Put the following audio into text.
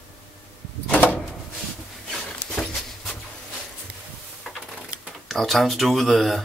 Now time to do the